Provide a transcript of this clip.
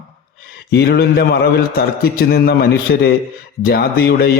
ഇരുളിന്റെ മറവിൽ തർക്കിച്ചു നിന്ന മനുഷ്യരെ ജാതിയുടെയും